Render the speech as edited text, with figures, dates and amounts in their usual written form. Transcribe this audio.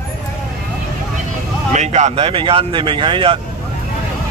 Mình cảm thấy mình ăn thì mình hãy nhận.